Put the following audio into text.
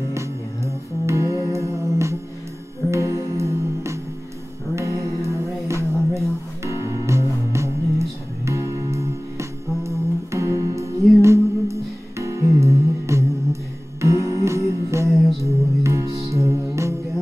At all for real, real, real, real, real. You know it's real. On you, yeah. If there's a way, so I won't go.